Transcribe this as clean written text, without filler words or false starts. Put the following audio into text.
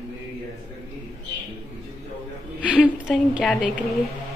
पता नहीं क्या देख रही है।